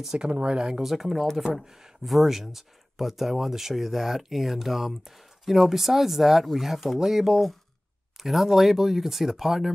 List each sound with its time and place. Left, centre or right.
0.0 s speech: centre
0.3 s speech: right
0.8 s speech: centre